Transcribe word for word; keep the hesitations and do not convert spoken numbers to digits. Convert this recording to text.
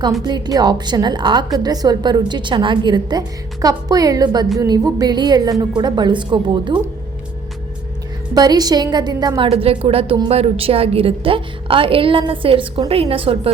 Completely optional, ಹಾಕಿದ್ರೆ ಸ್ವಲ್ಪ ರುಚಿ ಚೆನ್ನಾಗಿರುತ್ತೆ. ಕಪ್ಪು ಎಳ್ಳು ಬದಲು ನೀವು ಬಿಳಿ ಎಳ್ಳನ್ನು ಕೂಡ ಬಳಸ್ಕೋಬೋದು. ಬರೀ ಶೇಂಗಾದಿಂದ ಮಾಡಿದ್ರೆ ಕೂಡ ತುಂಬ ರುಚಿಯಾಗಿರುತ್ತೆ. ಆ ಎಳ್ಳನ್ನು ಸೇರಿಸ್ಕೊಂಡ್ರೆ ಇನ್ನೂ ಸ್ವಲ್ಪ.